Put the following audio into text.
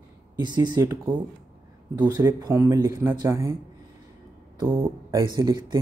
इसी सेट को दूसरे फॉर्म में लिखना चाहें तो ऐसे लिखते।